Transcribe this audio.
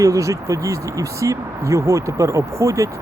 Лежить в під'їзді, і всі його тепер обходять.